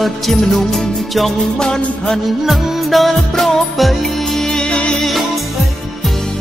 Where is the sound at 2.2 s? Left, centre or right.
Centre.